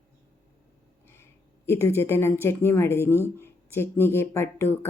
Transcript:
ಇದ್ರ ಜೊತೆ ನಾನು ಚಟ್ನಿ ಮಾಡಿದ್ದೀನಿ. ಚಟ್ನಿಗೆ ಪಟ್ಟು.